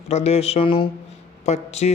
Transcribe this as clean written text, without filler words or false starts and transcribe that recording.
પ્રદેશોનું 25.